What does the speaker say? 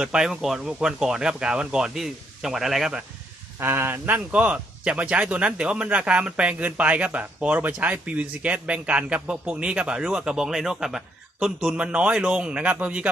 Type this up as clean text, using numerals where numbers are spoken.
ดไปเมื่อก่อนวันก่อนนะครับประกาศวันก่อนที่จังหวัดอะไรครับ นั่นก็จะมาใช้ตัวนั้นแต่ว่ามันราคามันแพงเกินไปครับพอเราไปใช้ PVC แก๊สแบงกันครับพวกนี้ครับหรือว่ากระบองไล่นกครับต้นทุนมันน้อยลงนะครับ